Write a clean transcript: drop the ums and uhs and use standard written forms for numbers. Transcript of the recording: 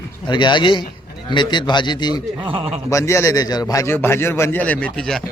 अरे घ्या की मेथीत भाजी, ती बंदी आली त्याच्यावर, भाजीवर बंदी आली मेथीच्या.